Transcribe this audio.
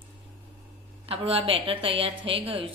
આપણું આ બેટર તૈયાર થઈ ગયું.